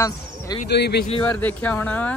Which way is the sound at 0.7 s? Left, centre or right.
Left.